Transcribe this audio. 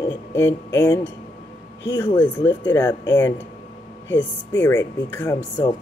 And he who is lifted up and his spirit becomes so